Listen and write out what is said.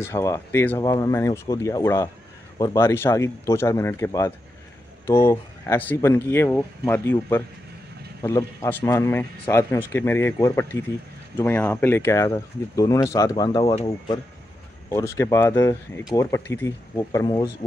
तेज़ हवा में मैंने उसको दिया उड़ा और बारिश आ गई 2-4 मिनट के बाद। तो ऐसी बन गई है वो मादी ऊपर, मतलब आसमान में। साथ में उसके मेरी एक और पट्टी थी जो मैं यहाँ पे लेके आया था, ये दोनों ने साथ बांधा हुआ था ऊपर। और उसके बाद एक और पट्टी थी वो प्रमोज।